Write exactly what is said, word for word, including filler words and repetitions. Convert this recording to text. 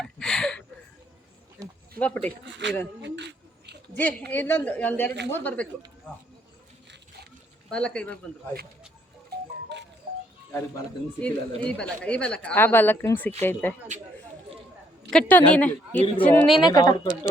ಬಾ ಪುಟಿ, ಇರು ಜಿ. ಇನ್ನೊಂದು ಒಂದೆರಡು ಮೂರು ಬರಬೇಕು. ಬಾಲಕ ಇವಾಗ ಬಂದ್ರು. ಯಾರಿಗೆ ಬಾಲಕಂಗೆ ಸಿಕ್ಕಿಲ್ಲ? ಈ ಬಾಲಕ, ಈ ಬಾಲಕ. ಆ ಬಾಲಕಂಗ್ ಸಿಕ್ಕೈತೆ. ಕಟ್ಟು ನೀನೆ, ಇದ್ ನೀನೆ ಕಟ್ಟು.